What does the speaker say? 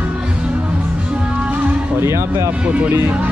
और यहाँ पे आपको थोड़ी